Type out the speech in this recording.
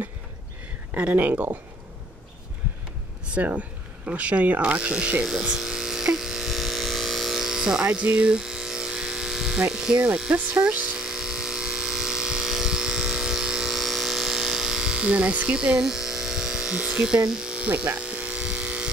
At an angle. So I'll show you, I'll actually shave this. Okay. So I do right here like this first, and then I scoop in and scoop in like that.